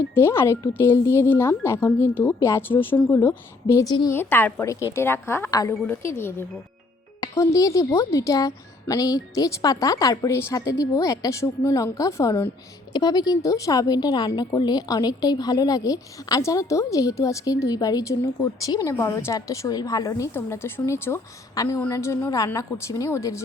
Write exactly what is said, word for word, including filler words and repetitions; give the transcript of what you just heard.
মধ্যে আর একটু তেল দিয়ে দিলাম। এখন কিন্তু পেঁয়াজ রসুনগুলো ভেজে নিয়ে তারপরে কেটে রাখা আলুগুলোকে দিয়ে দেব। এখন দিয়ে দেব দুইটা মানে তেজপাতা, তারপরে সাথে দিব একটা শুকনো লঙ্কা ফোড়ন। এভাবে কিন্তু সয়াবিনটা রান্না করলে অনেকটাই ভালো লাগে। আর জানো তো, যেহেতু আজকে দুই বাড়ির জন্য করছি, মানে বড় যার তো শরীর ভালো নেই, তোমরা তো শুনেছো, আমি ওনার জন্য রান্না করছি, মানে ওদের।